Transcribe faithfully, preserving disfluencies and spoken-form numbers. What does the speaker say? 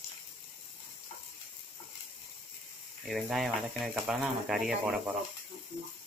வெங்காயம் வதக்கினதுக்கப்புறம் தான் நம்ம கறியை போட போகிறோம். ஆமாம்.